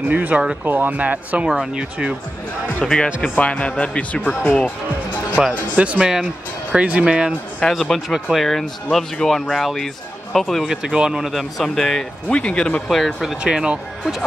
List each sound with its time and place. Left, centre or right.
0.1 s speech: centre
0.7 s speech: right
1.5 s speech: centre
2.8 s speech: centre
3.2 s speech: centre
5.4 s speech: centre
7.6 s speech: centre
10.6 s speech: centre
12.8 s speech: centre
13.4 s speech: centre